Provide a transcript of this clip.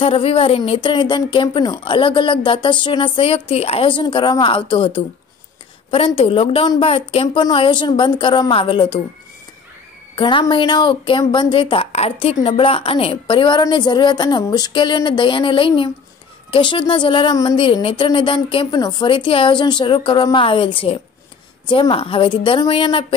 રવિવારે નેત્ર નિદાન કેમ્પનું અલગ અલગ દાતાશ્રીઓના સહયોગથી આયોજન કરવામાં આવતું હતું, પરંતુ લોકડાઉન બાદ કેમ્પોનું આયોજન બંધ કરવામાં આવેલ હતું. ઘણા મહિનાઓ કેમ્પ બંધ રહેતા આર્થિક નબળા અને પરિવારોની જરૂરિયાત અને મુશ્કેલીઓને દયાને લઈને કેશોદના જલારામ મંદિરે નેત્ર નિદાન કેમ્પનું ફરીથી આયોજન શરૂ કરવામાં આવેલ છે, જેમાં હવેથી દર મહિનાના